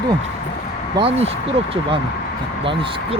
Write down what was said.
많이 시끄럽죠, 많이. 많이 시끄럽.